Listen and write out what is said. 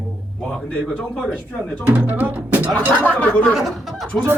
와, 근데 이거 점프하기가 쉽지 않네. 점프했다가 나는 점프했다가 이거를 조절.